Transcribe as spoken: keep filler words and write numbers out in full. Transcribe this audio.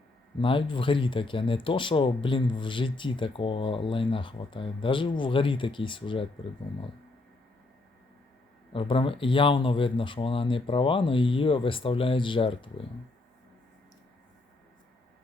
Навіть в грі таке, не то, що, блін, в житті такого лайна хватає, навіть в грі такий сюжет придумали. Прям явно видно, що вона не права, але її виставляють жертвою.